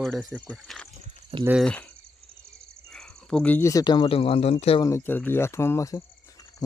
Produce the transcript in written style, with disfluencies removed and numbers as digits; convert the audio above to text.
પડે છે કોઈ, એટલે પૂગી ગઈ છે ટેમો ટેમ, વાંધો નથી આવ્યો ને. અત્યારે દી હાથમાં છે.